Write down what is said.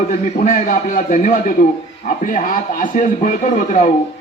मी पुन्हा एकदा आपल्याला धन्यवाद देतो. आपले हात असेच बळकट होत राहू.